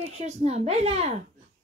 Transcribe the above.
Shoes na. Bella!